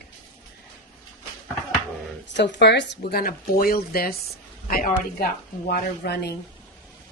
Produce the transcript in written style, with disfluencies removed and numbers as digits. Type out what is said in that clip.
So first, we're gonna boil this. I already got water running.